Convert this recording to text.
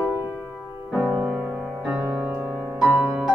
(no speech)